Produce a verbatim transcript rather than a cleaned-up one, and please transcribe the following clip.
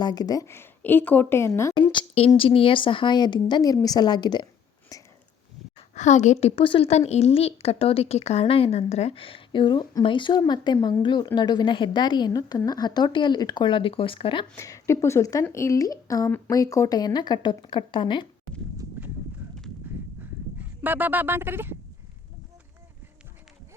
ಆಗಿದೆ. ಈ ಕೋಟೆಯನ್ನು ಫ್ರೆಂಚ್ ಇಂಜಿನಿಯರ್ ಸಹಾಯದಿಂದ ನಿರ್ಮಿಸಲಾಗಿದೆ. ಹಾಗೆ ಟಿಪ್ಪು ಸುಲ್ತಾನ್ ಇಲ್ಲಿ ಕಟ್ಟೋದಕ್ಕೆ ಕಾರಣ ಏನಂದರೆ, ಇವರು ಮೈಸೂರು ಮತ್ತು ಮಂಗಳೂರು ನಡುವಿನ ಹೆದ್ದಾರಿಯನ್ನು ತನ್ನ ಹತೋಟಿಯಲ್ಲಿ ಇಟ್ಕೊಳ್ಳೋದಕ್ಕೋಸ್ಕರ ಟಿಪ್ಪು ಸುಲ್ತಾನ್ ಇಲ್ಲಿ ಈ ಕೋಟೆಯನ್ನು ಕಟ್ಟೋ ಕಟ್ತಾನೆ. ಬಾ ಬಾ ಬಾ ಬಾ ಅಂತ ಕರೀರಿ.